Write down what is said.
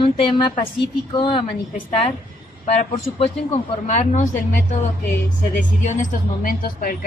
Un tema pacífico a manifestar para, por supuesto, inconformarnos del método que se decidió en estos momentos para el